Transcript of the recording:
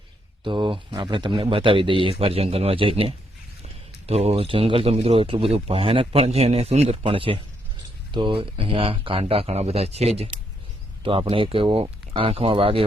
તો આપણે તમને બતાવી દઈએ એકવાર જંગલમાં જઈને. તો જંગલ તો મિત્રો એટલું બધું ભયાનક પણ છે અને સુંદર પણ છે. તો અહીંયા કાંટા ઘણા બધા છે જ. તો આપણે એક એવો આંખમાં વાગે.